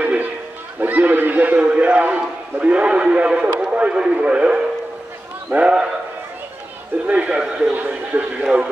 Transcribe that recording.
Maar Jimmy die zet er een keer aan, maar die Robin die gaat er toch voorbij van die hoor. Maar ja, het leeftijdsverschil is een stukje groter.